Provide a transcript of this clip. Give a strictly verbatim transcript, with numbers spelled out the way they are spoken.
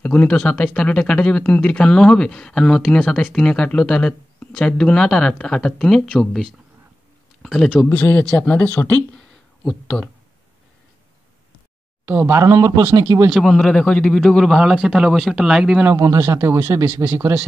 গুণিত সাতাইশ, তাহলে এটা কাটে যাবে, তিন তিরিখা ন হবে, আর ন তিনে সাতাইশ, তিনে কাটলো তাহলে চার দুগুণে আট, আর আট, আট আর তিনে চব্বিশ, তাহলে চব্বিশ হয়ে যাচ্ছে আপনাদের সঠিক উত্তর। তো বারো নম্বর প্রশ্নে কি বলছে বন্ধুরা দেখো, যদি ভিডিওগুলো ভালো লাগছে তাহলে অবশ্যই একটা লাইক দেবেন এবং বন্ধুদের সাথে অবশ্যই বেশি বেশি করে।